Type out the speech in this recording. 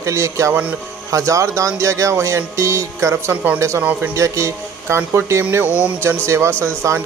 के लिए 51,000 दान दिया गया। वहीं anti corruption foundation of India की कानपुर टीम ने ओम जन सेवा संस्थान।